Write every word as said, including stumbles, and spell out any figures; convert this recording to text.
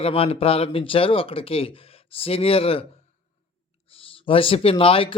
కార్యక్రమాన్ని ప్రారంభించారు. అక్కడికి సీనియర్ వైసీపీ నాయకులు.